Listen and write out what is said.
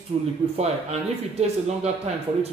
to liquefy, and if it takes a longer time for it to